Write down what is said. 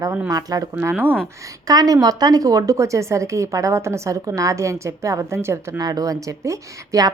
పడవను మాట్లాడుకున్నాను, కానీ మొత్తానికి ఒడ్డుకొచ్చేసరికి ఈ పడవ అతను సరుకు నాది అని చెప్పి అబద్ధం చెబుతున్నాడు అని చెప్పి.